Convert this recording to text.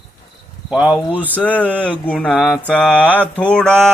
पाऊस गुणाचा थोडा.